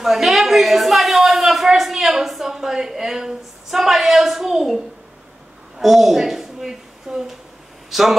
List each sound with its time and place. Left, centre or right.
0.0 s a woman's voice: centre